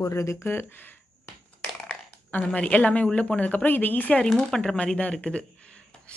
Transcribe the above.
போடுறதுக்கு அந்த மாதிரி எல்லாமே உள்ளே போனதுக்கப்புறம் இதை ஈஸியாக ரிமூவ் பண்ணுற மாதிரி தான் இருக்குது.